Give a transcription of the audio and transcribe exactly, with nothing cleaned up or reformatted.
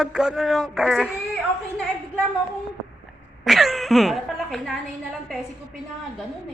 Nagkano lang ka. Kasi okay na eh, bigla mo akong... Wala pala, kay nanay na lang, Tessie ko pina, ganun eh.